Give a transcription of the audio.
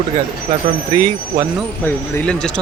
ಗಾಡಿ ಪ್ಲಾಟ್ಫಾರ್ಮ್ 3, 1, 5 ನೋಡಿ. ಇಲ್ಲೇನು ಜಸ್ಟ್.